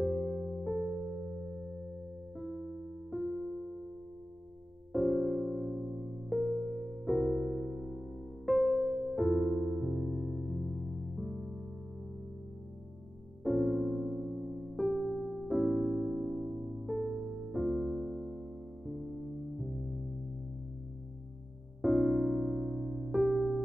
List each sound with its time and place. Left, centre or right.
0.0 s music: centre
2.3 s electric piano: centre
4.9 s music: centre
8.5 s electric piano: centre
13.4 s music: centre
17.1 s music: centre
17.5 s music: centre
21.8 s electric piano: centre